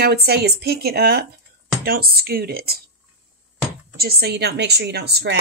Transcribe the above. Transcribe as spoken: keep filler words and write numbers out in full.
I would say is pick it up. Don't scoot it. Just so you don't make sure you don't scratch.